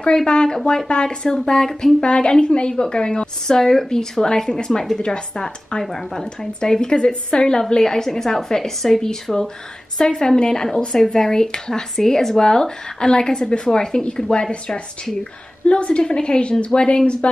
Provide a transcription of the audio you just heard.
Grey bag, a white bag, a silver bag, a pink bag, anything that you've got going on. So beautiful, and I think this might be the dress that I wear on Valentine's Day because it's so lovely. I think this outfit is so beautiful, so feminine, and also very classy as well. And like I said before, I think you could wear this dress to lots of different occasions, weddings,